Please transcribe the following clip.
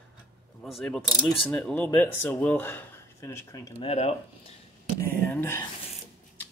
I was able to loosen it a little bit, so we'll finish cranking that out. And